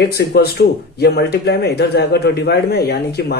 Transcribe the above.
X equals to ये multiply में इधर जाएगा तो डिवाइड में, यानी कि।